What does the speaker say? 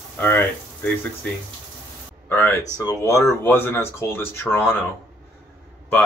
All right, day 16. All right, so the water wasn't as cold as Toronto, but